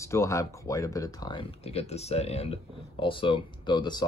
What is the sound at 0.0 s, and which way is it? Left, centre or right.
Speech, centre.